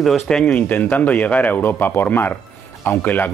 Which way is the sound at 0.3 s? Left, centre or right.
Centre.